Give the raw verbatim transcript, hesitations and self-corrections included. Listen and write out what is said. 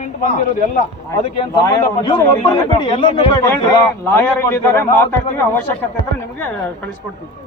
ಬಂದಿರೋದು ಎಲ್ಲ. ಅದಕ್ಕೆ ಏನ್ ಸಂಬಂಧ? ಇವ್ರು ಒಬ್ಬರನ್ನೇ ಬಿಡಿ, ಎಲ್ಲರನ್ನೂ ಬೇಡಿ. ಲಾಯರ್ ಇಲ್ಲಿದ್ದಾರೆ, ಮಾತಾಡ್ತೀವಿ. ಅವಶ್ಯಕತೆ ಇದ್ರೆ ನಿಮಗೆ ಕಳಿಸ್ಕೊಡ್ತೀವಿ.